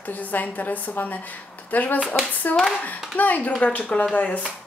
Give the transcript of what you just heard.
Ktoś jest zainteresowany, to też Was odsyłam. No i druga czekolada jest